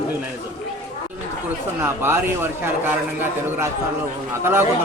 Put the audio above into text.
నుంచి కురుస్తున్న భారీ వర్షాల కారణంగా తెలుగు రాష్ట్రాల్లో అతలాకుతలం.